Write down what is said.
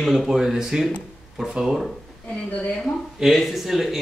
¿Me lo puede decir, por favor? El endodermo. Ese es el